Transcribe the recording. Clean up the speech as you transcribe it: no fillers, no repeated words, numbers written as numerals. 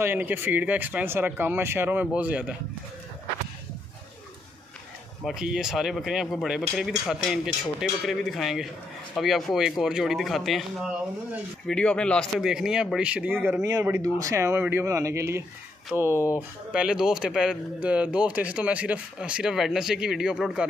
यानी कि फीड का एक्सपेंस सारा कम है, शहरों में बहुत ज़्यादा है। बाकी ये सारे बकरे हैं, आपको बड़े बकरे भी दिखाते हैं, इनके छोटे बकरे भी दिखाएंगे। अभी आपको एक और जोड़ी दिखाते हैं। वीडियो आपने लास्ट तक देखनी है। बड़ी शदीद गर्मी है और बड़ी दूर से आया हूँ मैं वीडियो बनाने के लिए। तो पहले 2 हफ्ते से तो मैं सिर्फ वेडनेसडे की वीडियो अपलोड कर।